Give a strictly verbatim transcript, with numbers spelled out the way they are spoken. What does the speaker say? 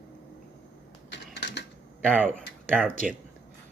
เก้าเก้าเจ็ด